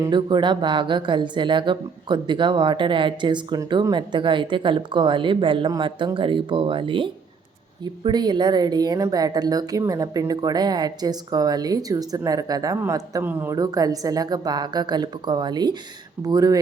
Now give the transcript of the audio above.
రెండు కూడా బాగా కలిసేలాగా కొద్దిగా వాటర్ యాడ్ చేసుకుంటూ మెత్తగా అయితే కలుపుకోవాలి. బెల్లం మొత్తం కరిగిపోవాలి. ఇప్పుడు ఇలా రెడీ అయిన బ్యాటర్లోకి మినపిండి కూడా యాడ్ చేసుకోవాలి. చూస్తున్నారు కదా, మొత్తం మూడు కలిసేలాగా బాగా కలుపుకోవాలి. బూరు.